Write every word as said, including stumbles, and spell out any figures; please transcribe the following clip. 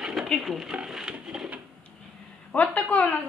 Тютю. Вот такой у нас.